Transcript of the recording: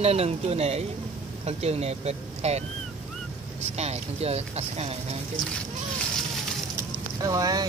នៅនឹងជួននេះខាងជើងនេះពេទ្យខេតស្កាយខាងជើងអាស្កាយខាងជើងហើយ។